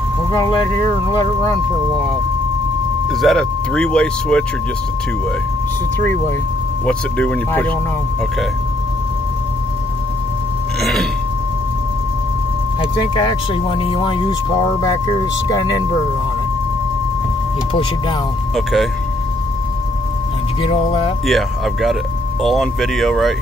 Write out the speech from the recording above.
We're going to let it here and let it run for a while. Is that a three-way switch or just a two-way? It's a three-way. What's it do when you push? I don't know. Okay. I think actually when you want to use power back here, it's got an inverter on it. You push it down. Okay. Did you get all that? Yeah, I've got it all on video right